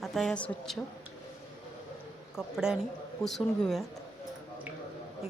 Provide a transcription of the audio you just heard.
आता या स्वच्छ कपड्याने पुसून घेऊयात.